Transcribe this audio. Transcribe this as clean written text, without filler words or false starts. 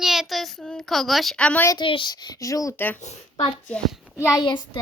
Nie, to jest kogoś, a moje to jest żółte. Patrzcie, ja jestem.